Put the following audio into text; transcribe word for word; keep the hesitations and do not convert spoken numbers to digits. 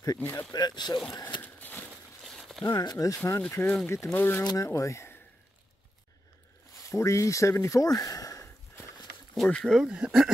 Pick me up at. So, all right, let's find the trail and get the motoring on that way. forty seventy-four Forest Road.